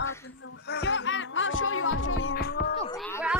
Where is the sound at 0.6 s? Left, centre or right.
Left.